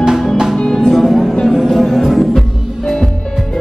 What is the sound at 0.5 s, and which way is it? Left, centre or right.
Music, centre.